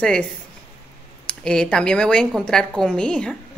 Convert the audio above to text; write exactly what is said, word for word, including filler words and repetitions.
Entonces, eh, también me voy a encontrar con mi hija.